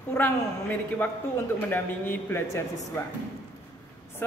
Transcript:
Kurang memiliki waktu untuk mendampingi belajar siswa.